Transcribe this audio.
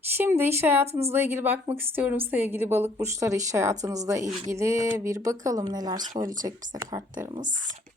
Şimdi iş hayatınızla ilgili bakmak istiyorum sevgili balık burçları. İş hayatınızla ilgili bir bakalım neler söyleyecek bize kartlarımız.